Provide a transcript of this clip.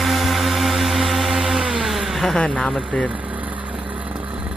น้ำมันตื้น